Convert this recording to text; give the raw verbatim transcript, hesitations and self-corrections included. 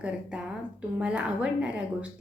करता तुम्हाला आवडणाऱ्या गोष्टी.